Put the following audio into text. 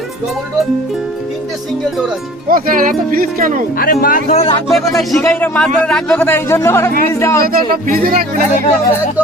Double door, তিনটে single door আছে। ও sir, এত ফ্রিজ কেন? আরে মাছ ধরে রাখবে কোথায়? শিকারীরা মাছ ধরে রাখবে কোথায়? এই জন্য ওরা ফ্রিজ দেওয়া হচ্ছে। সব ফ্রিজে রাখবে নাকি? একদম একদম।